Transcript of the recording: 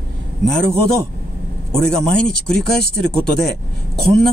なるほど。俺が毎日繰り返してることで、こんな